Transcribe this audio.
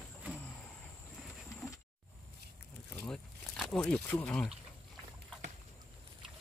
Rồi mới dục xuống ăn rồi.